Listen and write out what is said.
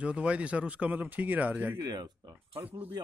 जो दवाई थी सर उसका मतलब ठीक ही रहा रिजल्ट? ठीक रहा उसका, फल फूल भी।